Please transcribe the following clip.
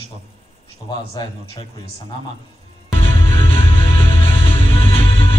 Što vas zajedno očekuje sa nama.